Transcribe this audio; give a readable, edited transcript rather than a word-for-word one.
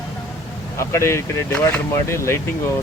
ಆ ಕಡೆ ಈ ಕಡೆ ಡಿವೈಡರ್ ಮಾಡಿ ಲೈಟಿಂಗ್.